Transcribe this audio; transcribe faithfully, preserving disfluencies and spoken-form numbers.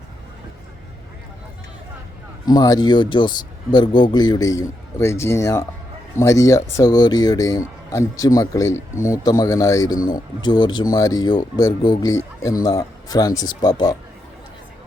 Mario Jose ബെർഗോഗ്ലിയോയുടെയും Regina Maria സവേറിയോയുടെയും അഞ്ച് മക്കളിൽ മൂത്ത മകനായിരുന്നു ജോർജ് മാരിയോ ബെർഗോഗ്ലി എന്ന ഫ്രാൻസിസ് പാപ്പ.